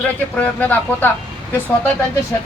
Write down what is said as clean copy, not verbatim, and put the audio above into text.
दुसऱ्याचे प्रयत्न दाखवता ते स्वतः त्यांच्या शेतात.